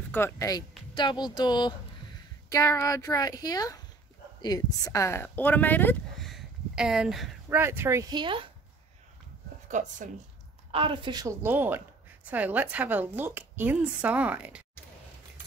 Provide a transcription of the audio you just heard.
We've got a double door garage right here. It's automated, and right through here we've got some artificial lawn. So let's have a look inside.